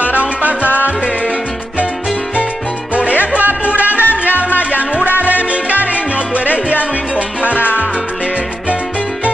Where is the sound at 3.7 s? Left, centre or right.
Right.